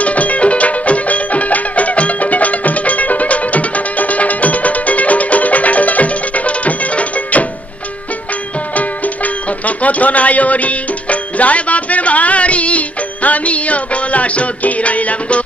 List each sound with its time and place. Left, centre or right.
0.0 s music: left
8.7 s music: left